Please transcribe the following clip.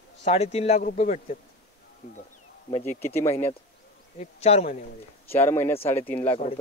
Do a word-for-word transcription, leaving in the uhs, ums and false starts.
साडेतीन लाख रुपये भेटतात. बरं, म्हणजे किती महिन्यात? एक चार महिन्यामध्ये. चार महिन्यात साडेतीन लाख रुपये.